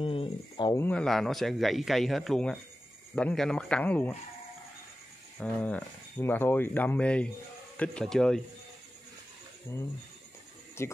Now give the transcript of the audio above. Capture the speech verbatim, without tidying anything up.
ổn là nó sẽ gãy cây hết luôn á, đánh cái nó mất trắng luôn á. À, nhưng mà thôi, đam mê, thích là chơi. Ừ.